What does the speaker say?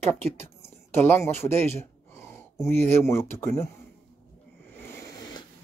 Kapje te lang was voor deze, om hier heel mooi op te kunnen.